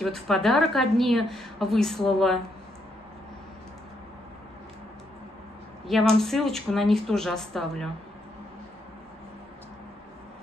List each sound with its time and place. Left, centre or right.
0.0 s a woman's voice: centre
5.9 s a woman's voice: centre